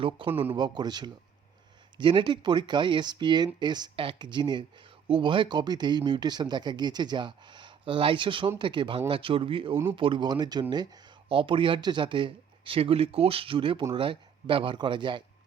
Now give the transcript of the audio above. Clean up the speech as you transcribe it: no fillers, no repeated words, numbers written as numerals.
লক্ষণ অনুভব করেছিল। জেনেটিক পরীক্ষায় SPNS1 জিনের উভয় কপিতেই মিউটেশন দেখা গিয়েছে, যা লাইসোসোম থেকে ভাঙা চর্বি অণু পরিবহনের জন্য অপরিহার্য, যাতে সেগুলি কোষ জুড়ে পুনরায় ব্যবহার করা যায়।